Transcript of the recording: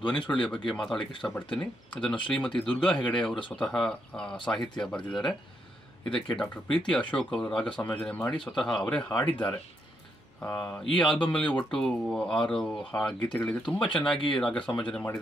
ಧ್ವನಿ ಸುರುಳಿಯ ಬಗ್ಗೆ ಮಾತಾಡಲಿಕ್ಕೆ ಇಷ್ಟಪಡ್ತೀನಿ. ಇದನ್ನು ಶ್ರೀಮತಿ ದುರ್ಗಾ ಹೆಗಡೆ ಅವರು ಸ್ವತಃ ಸಾಹಿತ್ಯ ಬರೆದಿದ್ದಾರೆ. ಇದಕ್ಕೆ ಡಾಕ್ಟರ್ ಪ್ರೀತಿ ಅಶೋಕ್ ಅವರು ರಾಗ ಸಂಯೋಜನೆ ಮಾಡಿ ಸ್ವತಃ ಅವರೇ ಹಾಡಿದ್ದಾರೆ. ಈ ಆಲ್ಬಮಲ್ಲಿ ಒಟ್ಟು 6 ಗೀತೆಗಳಿದೆ. ತುಂಬ ಚೆನ್ನಾಗಿ ರಾಗ ಸಂಯೋಜನೆ ಮಾಡಿದ್ದಾರೆ.